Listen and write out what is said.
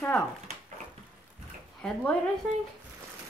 Headlight, I think?